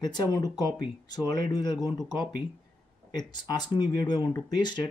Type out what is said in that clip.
Let's say I want to copy. So all I do is I go into copy. It's asking me where do I want to paste it.